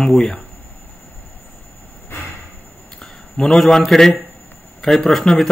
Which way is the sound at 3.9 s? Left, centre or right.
Centre.